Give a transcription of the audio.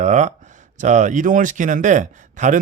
자, 이동을 시키는데 다른